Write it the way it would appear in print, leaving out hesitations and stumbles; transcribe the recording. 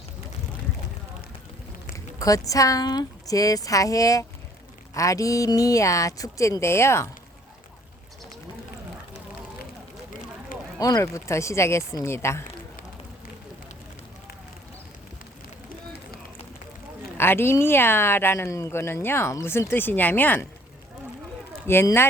거창 제4회 아리미야 축제인데요. 오늘부터 시작했습니다. 아리미야라는 거는요, 무슨 뜻이냐면 옛날